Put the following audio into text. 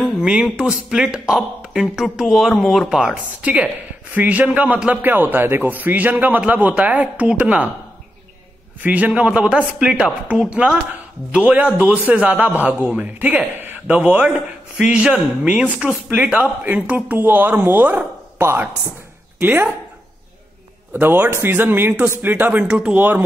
Mean to split up into two or more parts. ठीक है, fission का मतलब क्या होता है? देखो, फिजन का मतलब होता है टूटना। फिजन का मतलब होता है स्प्लिट अप, टूटना दो या दो से ज्यादा भागों में। ठीक है, the word fission means to split up into two or more parts. Clear? The word fission mean to split up into two or